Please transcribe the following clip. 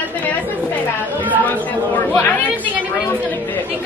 Se ve desesperado. Well, I didn't think anybody was gonna think.